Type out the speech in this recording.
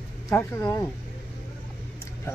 사실은.